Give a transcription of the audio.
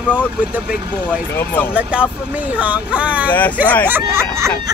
Road with the big boys. So Come on. Look out for me, honk honk. That's right.